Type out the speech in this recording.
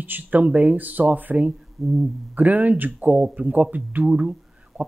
Também sofrem um grande golpe, um golpe duro, com a